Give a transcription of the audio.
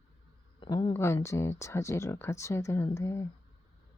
뭔가 이제 자질을 갖춰야 되는데.